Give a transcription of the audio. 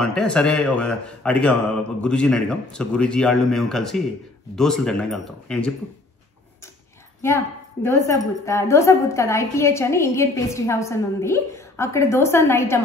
అంటే సరే అడిగాం, గురూజీని అడిగాం. సో గురూజీ వాళ్ళు మేము కలిసి దోశలు తినడానికి వెళ్తాం. ఏం చెప్పు? యా, దోశ బూత్ కదా, IPH అని Indian pastry house అని ఉంది. అక్కడ దోశ నైట్.